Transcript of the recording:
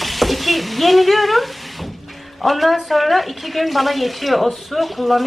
İki yeniliyorum. Ondan sonra 2 gün bana yetiyor o su. Kullanıyorum.